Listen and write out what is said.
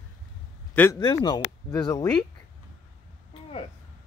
There's a leak? What?